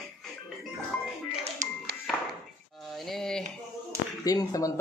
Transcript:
Ini tim sementara.